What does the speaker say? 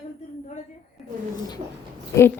এটা।